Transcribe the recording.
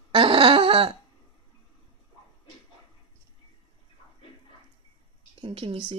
Can you see?